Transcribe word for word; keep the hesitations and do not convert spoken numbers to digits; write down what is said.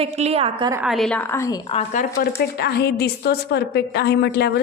Perfectly आकार आलेला आहे. आकार परफेक्ट आहे, दिसतोच परफेक्ट आहे म्हटल्यावर.